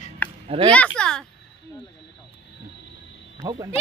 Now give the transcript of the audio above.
अरे। Yes sir.